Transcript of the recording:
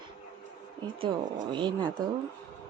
ಇದು ಏನದು?